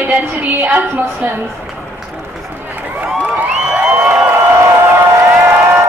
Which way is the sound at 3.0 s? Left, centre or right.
Right.